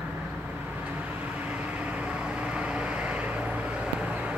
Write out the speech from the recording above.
(no speech)